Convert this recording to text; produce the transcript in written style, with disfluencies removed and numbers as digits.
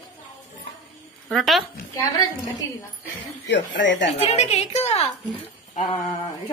റോട്ടോ. കേക്കുവാ.